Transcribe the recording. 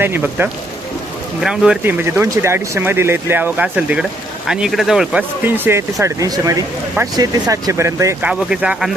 नाही, फक्त ग्राउंडवरती म्हणजे 200 ते 250 मध्ये इथली आवक असेल तिकडं. आणि इकडे जवळपास 300 ते 350मध्ये 500 ते 700पर्यंत एक आवकेचा अंदाज.